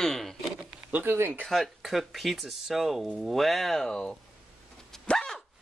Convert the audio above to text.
Look who can cook pizza so well.